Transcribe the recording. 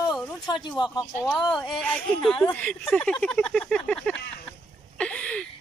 Lub tsho tsis uas qhov quav es ai tij hnav.